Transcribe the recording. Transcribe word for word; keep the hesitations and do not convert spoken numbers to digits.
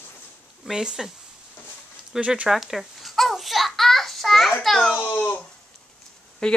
Mason, where's your tractor? Oh, Tractor. Are you